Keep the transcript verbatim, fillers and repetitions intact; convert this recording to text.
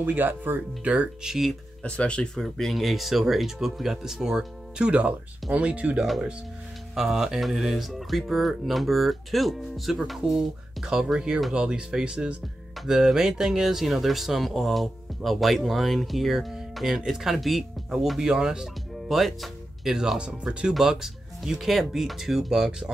We got for dirt cheap, especially for being a Silver Age book. We got this for two dollars, only two dollars. Uh, and it is Creeper number two. Super cool cover here with all these faces. The main thing is, you know, there's some uh, a white line here, and it's kind of beat, I will be honest, but it is awesome. For two bucks, you can't beat two bucks.